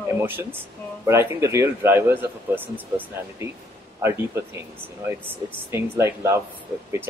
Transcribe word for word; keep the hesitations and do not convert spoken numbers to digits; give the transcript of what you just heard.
Emotions. But I think the real drivers of a person's personality are deeper things. You know, it's it's things like love, which.